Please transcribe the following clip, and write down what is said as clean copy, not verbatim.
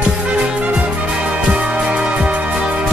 (no speech)